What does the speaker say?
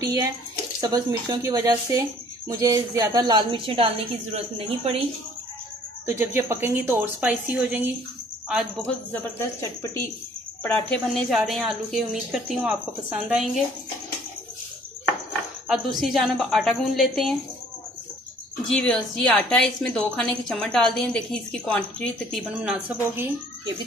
है। सब्ज़ मिर्चों की वजह से मुझे ज़्यादा लाल मिर्चें डालने की ज़रूरत नहीं पड़ी। तो जब ये पकेंगी तो और स्पाइसी हो जाएंगी। आज बहुत ज़बरदस्त चटपटी पराठे बनने जा रहे हैं आलू के। उम्मीद करती हूँ आपको पसंद आएंगे। अब दूसरी जानब आटा गूंद लेते हैं। जी व्यूअर्स जी आटा है, इसमें 2 खाने के चम्मच डाल दिए। देखिए इसकी क्वांटिटी तकरीबन मुनासिब होगी। ये भी।